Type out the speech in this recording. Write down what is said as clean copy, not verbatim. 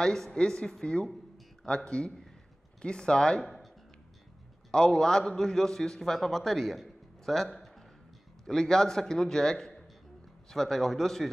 Mais esse fio aqui que sai ao lado dos dois fios que vai para a bateria, certo? Ligado isso aqui no jack, você vai pegar os dois fios.